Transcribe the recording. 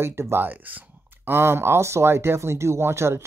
Device. Also, I definitely do want y'all to